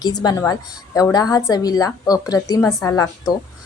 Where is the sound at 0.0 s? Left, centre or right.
Centre.